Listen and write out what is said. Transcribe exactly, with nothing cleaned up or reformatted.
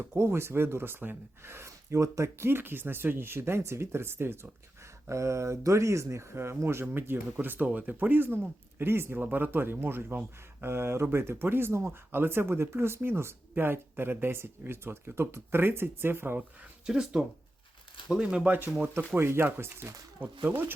Якогось виду рослини. І от та кількість на сьогоднішній день — це від тридцяти відсотків. Е, До різних е, можемо медів використовувати по-різному, різні лабораторії можуть вам е, робити по-різному, але це буде плюс-мінус п'ять-десять відсотків. Тобто тридцять цифра. От. Через то, коли ми бачимо от такої якості от пилочок,